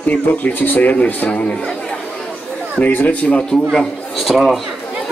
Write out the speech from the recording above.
Poklici sa jedne strane. Neizreciva tuga, strah,